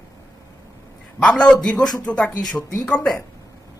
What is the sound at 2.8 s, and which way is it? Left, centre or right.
Speech, centre.